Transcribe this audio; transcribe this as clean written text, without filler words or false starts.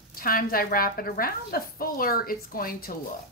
Times I wrap it around, the fuller it's going to look.